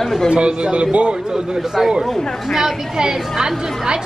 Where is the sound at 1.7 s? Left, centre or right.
Centre.